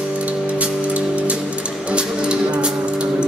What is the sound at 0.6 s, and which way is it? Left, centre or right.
Music, right.